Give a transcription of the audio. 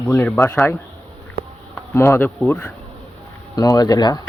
বোনের বাসায়, মহাদেবপুর, নওগাঁ জেলা।